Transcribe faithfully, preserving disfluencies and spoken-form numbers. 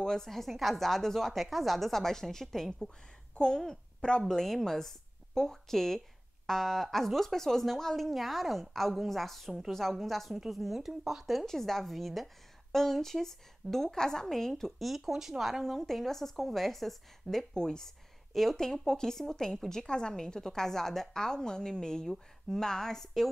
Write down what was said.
Recém-casadas ou até casadas há bastante tempo com problemas porque ah, as duas pessoas não alinharam alguns assuntos, alguns assuntos muito importantes da vida antes do casamento e continuaram não tendo essas conversas depois. Eu tenho pouquíssimo tempo de casamento, eu tô casada há um ano e meio, mas eu